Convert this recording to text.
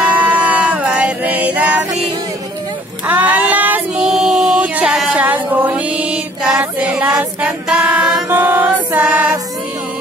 El rey David. A las muchachas bonitas se las cantamos así.